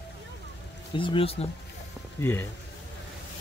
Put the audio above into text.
This is real snow. Yeah.